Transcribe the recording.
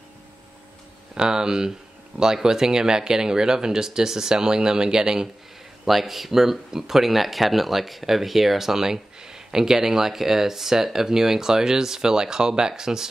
Like we're thinking about getting rid of and just disassembling them and getting, like, putting that cabinet like over here or something, and getting like a set of new enclosures for like holdbacks.